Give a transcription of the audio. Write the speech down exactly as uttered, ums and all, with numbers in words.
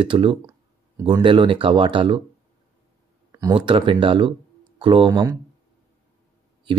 ఊపిరితిత్తులు, గుండెలోని కవాటాలు, మూత్రపిండాలు, క్లోమం. ఇవి.